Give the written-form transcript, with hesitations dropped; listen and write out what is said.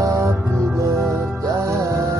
Aku bertahan.